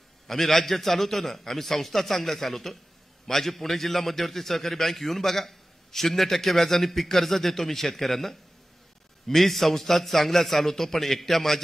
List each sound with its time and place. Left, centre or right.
0.3 s a man's voice: centre